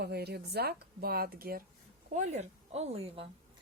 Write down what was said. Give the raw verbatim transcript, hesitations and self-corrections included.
Рюкзак Бадгер, колір олива.